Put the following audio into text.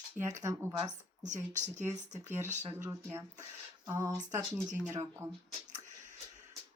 Jak tam u Was? Dzisiaj 31 grudnia, ostatni dzień roku.